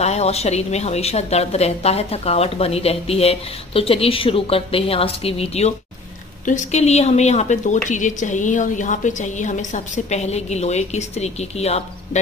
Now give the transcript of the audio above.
है और शरीर में हमेशा दर्द रहता है, थकावट बनी रहती है। तो चलिए शुरू करते हैं आज की वीडियो। तो इसके लिए हमें यहाँ पे दो चीज़ें चाहिए और यहाँ पे चाहिए हमें सबसे पहले गिलोय की इस तरीके की आप।